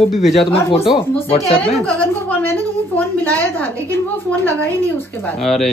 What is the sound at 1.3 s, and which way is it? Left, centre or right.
Speech, centre.